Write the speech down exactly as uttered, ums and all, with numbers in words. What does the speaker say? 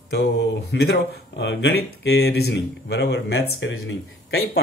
તો મિત્રો, ગણિત કે રિઝનિંગ, બરાબર, મેથ્સ કે રિઝનિંગ, કંઈ પણ.